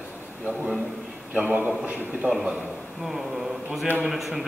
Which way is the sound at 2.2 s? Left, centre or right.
Centre.